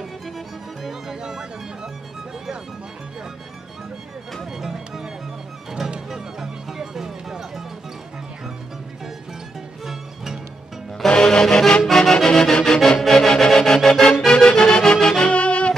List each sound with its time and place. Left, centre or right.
0.8 s music: centre
4.5 s music: centre
9.8 s music: centre
11.1 s music: centre
15.3 s music: left